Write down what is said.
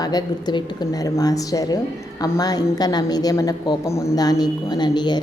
బాగా గుర్తుపెట్టుకున్నారు మాస్టరు. అమ్మ, ఇంకా నా మీద ఏమన్నా కోపం ఉందా నీకు అని అడిగారు.